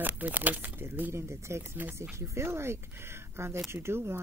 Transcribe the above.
Up with this deleting the text message, you feel like that you do want.